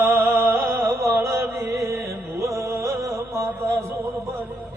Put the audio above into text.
વાળાની ભુવ માતા સોનબાઈ.